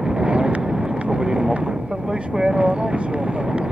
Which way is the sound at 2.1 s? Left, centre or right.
Right.